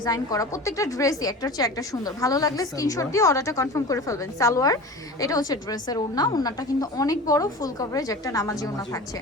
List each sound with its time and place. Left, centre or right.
0.0 s a woman's voice: centre